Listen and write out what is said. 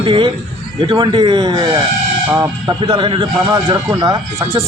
ఎటువంటి తప్పిదాలు కానీ ఎటువంటి ప్రమాదాలు జరగకుండా సక్సెస్.